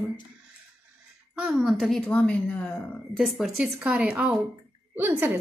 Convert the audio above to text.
Am întâlnit oameni despărțiți care au înțeles.